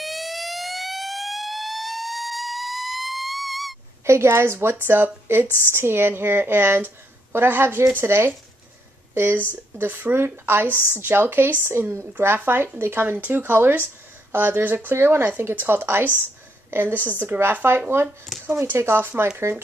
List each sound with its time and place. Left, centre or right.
0.0 s siren: centre
4.0 s a woman's voice: right
4.7 s speech: right